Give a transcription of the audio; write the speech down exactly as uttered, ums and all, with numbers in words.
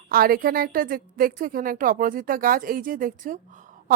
আর এখানে একটা দেখছো, এখানে একটা অপরাজিতা গাছ, এই যে দেখছো।